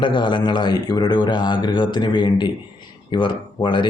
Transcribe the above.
കാലങ്ങളായി ഇവരുടെ ഒരു ആഗ്രഹത്തിന് വേണ്ടി ഇവർ വളരെ.